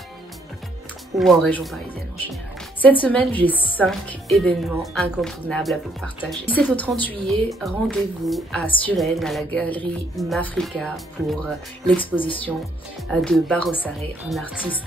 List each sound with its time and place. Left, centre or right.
1.1 s a woman's voice: centre
2.8 s a woman's voice: centre
12.0 s speech: centre
13.1 s a woman's voice: centre